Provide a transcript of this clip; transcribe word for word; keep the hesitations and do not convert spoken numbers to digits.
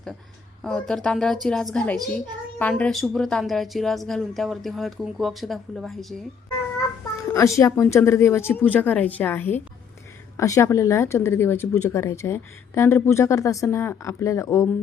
तर तांदळाची रास घालायची. पांढऱ्या शुभ्र तांदळाची रास घालून त्यावरती हळद, कुंकू, अक्षदा, फुलं व्हायचे. अशी आपण चंद्रदेवाची पूजा करायची आहे. अशी आपल्याला चंद्रदेवाची पूजा करायची आहे. त्यानंतर पूजा करत असताना आपल्याला ओम.